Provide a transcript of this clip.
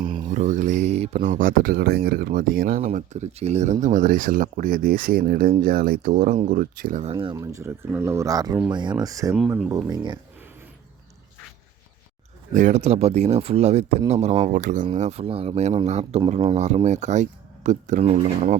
உறவுகளே, இப்போ நம்ம பார்த்துட்டு இருக்க இடம் எங்கே இருக்குன்னு பார்த்தீங்கன்னா, நம்ம திருச்சியிலிருந்து மதுரை செல்லக்கூடிய தேசிய நெடுஞ்சாலை துவரங்குறிச்சியில் தாங்க அமைஞ்சிருக்கு. நல்ல ஒரு அருமையான செம்மண் பூமிங்க. இந்த இடத்துல பார்த்தீங்கன்னா ஃபுல்லாகவே தென்னை மரமாக போட்டிருக்காங்க. ஃபுல்லாக அருமையான நாட்டு மரம், நல்லா அருமையாக காய்ப்பு திறன் உள்ள மரமாக.